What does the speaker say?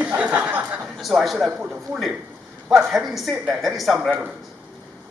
So I should have put the full name. But having said that, there is some relevance.